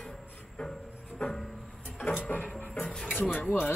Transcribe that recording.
To where it was.